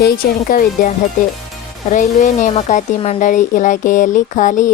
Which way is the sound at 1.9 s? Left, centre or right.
Centre.